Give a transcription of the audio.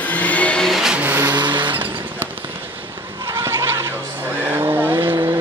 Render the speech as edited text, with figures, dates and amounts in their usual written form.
Powiedział swoje.